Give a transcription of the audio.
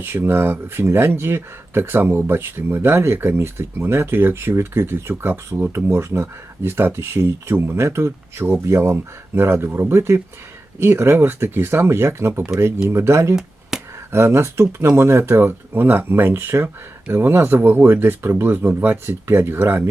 На Фінляндії. Так само ви бачите медаль, яка містить монету. Якщо відкрити цю капсулу, то можна дістати ще й цю монету, чого б я вам не радив робити. І реверс такий самий, як на попередній медалі. Наступна монета, вона менша, вона за вагою десь приблизно 25 грамів.